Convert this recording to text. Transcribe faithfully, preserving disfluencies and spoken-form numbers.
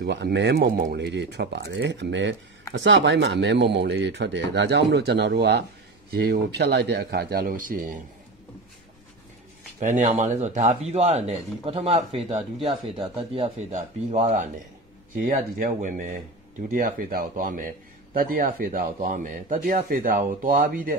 သူကအမဲမှုံမှုံလေးတွေထွက်ပါတယ်။အမဲအစပိုင်းမှာအမဲမှုံမှုံလေးတွေထွက်တယ်။ဒါကြောင့်မလို့ကျွန်တော်တို့ကရေကိုဖြတ်လိုက်တဲ့အခါကျလို့ရှိရင်ဘယ်နေရာမှာလဲဆိုဒါပြီးသွားတာနဲ့ဒီပထမ filter ဒုတိယ filter တတိယ filter ပြီးသွားတာနဲ့ရေကဒီထဲဝင်မယ်ဒုတိယ filter ကိုသွားမယ်တတိယ filter ကိုသွားမယ်တတိယ filter ကိုသွားပြီးတဲ့။